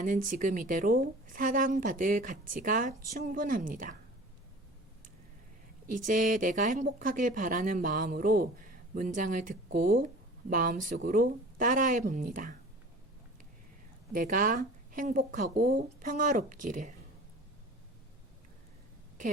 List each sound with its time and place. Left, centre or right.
0.0 s a woman's voice: right
5.9 s a woman's voice: right
14.1 s a woman's voice: right